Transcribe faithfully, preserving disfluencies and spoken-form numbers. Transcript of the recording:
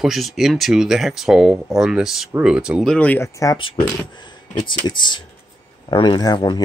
Pushes into the hex hole on this screw. It's a, literally a cap screw. It's, it's, I don't even have one here.